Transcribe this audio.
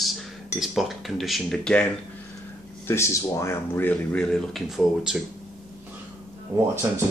It's bottle conditioned again. This is what I am really, really looking forward to. And what I tend to